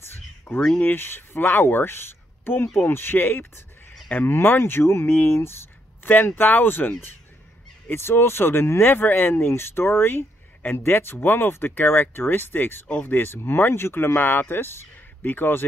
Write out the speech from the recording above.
Greenish flowers, pompon shaped, and Manju means 10,000. It's also the never-ending story, and that's one of the characteristics of this Manju clematis, because